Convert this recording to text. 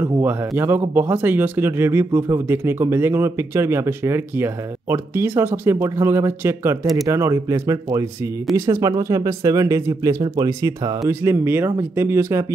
हुआ है। यहाँ पर आपको बहुत सारे यूजर्स के जो डिलीवरी प्रूफ है वो देखने को मिलेंगे, उन्होंने पिक्चर भी यहाँ पे शेयर किया है। और तीसरा और सबसे इंपॉर्टेंट हम लोग यहाँ पे चेक करते हैं रिटर्न और रिप्लेसमेंट पॉलिसी। तो इस स्मार्ट वॉच यहाँ पे 7 days replacement policy था, तो इसलिए मेरा और जितने भी यूजर्स का यहाँ पे।